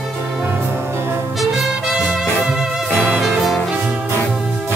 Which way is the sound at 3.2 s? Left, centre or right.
Centre.